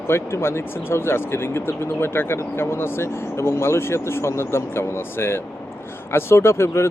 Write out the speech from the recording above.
কয়েকটি money exchange হাউসে আজকে রিঙ্গিতের বিনিময়ে টাকার রেট কেমন আছে এবং মালয়েশিয়াতে স্বর্ণের দাম কেমন আছে। আজ 4 ফেব্রুয়ারি।